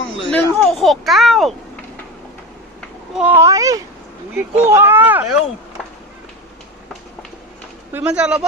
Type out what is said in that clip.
1669โอ้ย กูกลัว เร็ว เฮ้ยมันจะระเบิด